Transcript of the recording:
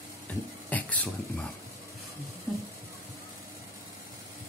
An excellent mum.